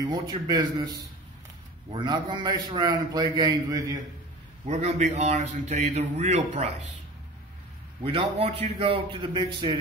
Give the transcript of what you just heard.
We want your business. We're not going to mess around and play games with you. We're going to be honest and tell you the real price. We don't want you to go to the big city.